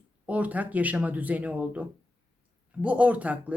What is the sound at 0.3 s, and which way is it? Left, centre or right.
Speech, right.